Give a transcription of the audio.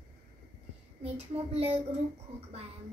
មេធ្មប់លើករូបខួរក្បាល។